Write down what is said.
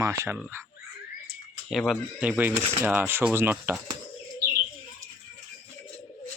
মাশাআল্লাহ। এবার দেখবো এই সবুজ নটটা।